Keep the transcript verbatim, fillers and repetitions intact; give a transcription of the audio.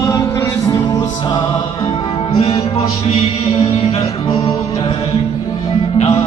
Chrystusa, my poszli werbutek. Na